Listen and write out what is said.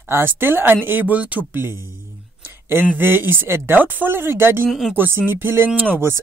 Are still unable to play, and there is a doubtful regarding Nkosingiphile Ngcobo's